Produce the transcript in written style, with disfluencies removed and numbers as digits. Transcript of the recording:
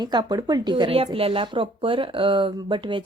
कापड पलटी करायचं. आपल्याला प्रॉपर बटव्याच्या.